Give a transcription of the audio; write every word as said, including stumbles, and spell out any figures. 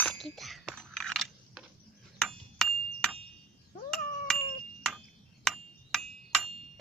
Kita.